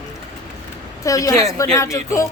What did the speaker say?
Tell your husband how to cook.